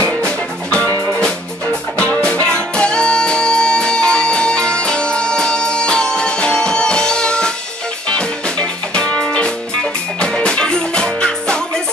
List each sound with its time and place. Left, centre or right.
0.2 s music: centre
2.0 s music: left